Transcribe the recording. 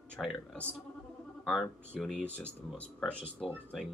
Try your best. Aren't peonies just the most precious little thing?